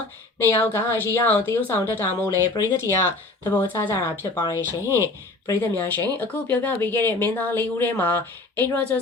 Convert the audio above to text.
နှစ်ယောက်ကရီရအောင်သရုပ်ဆောင်တတ်တာမို့လဲပရိသတ်တွေကသဘောကျကြတာဖြစ်ပါတယ်ရှင်။ပရိသတ်များရှင်အခုပြောပြပေးခဲ့တဲ့မင်းသားလေးဦးထဲမှာအိန္ဒြာကျော်